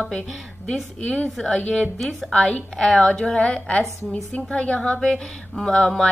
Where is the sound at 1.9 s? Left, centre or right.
Centre.